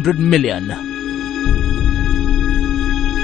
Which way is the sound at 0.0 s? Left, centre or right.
Centre.